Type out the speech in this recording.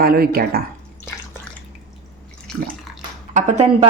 ഒഴിക്കാട്ടാ. അപ്പോൾ.